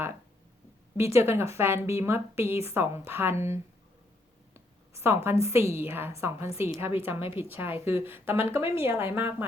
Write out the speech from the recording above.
บีเจอกันกับแฟนบีเมื่อปี 2004 ค่ะ 2004 ถ้าบีจำไม่ผิดใช่ คือ แต่มันก็ไม่มีอะไรมากมาย